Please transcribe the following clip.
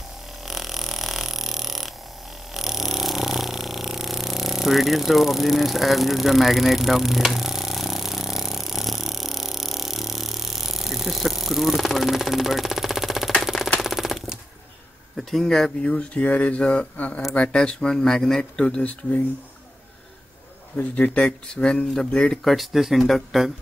To reduce the wobbliness, I have used a magnet down here. It's just a crude formation, but the thing I have used here is I have attached one magnet to this wing, which detects when the blade cuts this inductor.